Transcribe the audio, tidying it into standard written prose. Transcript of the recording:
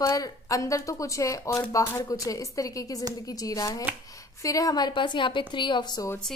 पर अंदर तो कुछ है और बाहर कुछ है, इस तरीके की जिंदगी जी रहा है। फिर है हमारे पास यहाँ पे 3 ऑफ सोर्ड्स।